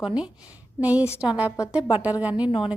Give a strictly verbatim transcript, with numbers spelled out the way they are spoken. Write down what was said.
నెయ్యి ఇష్టం లేకపోతే బటర్ కానీ నూనె.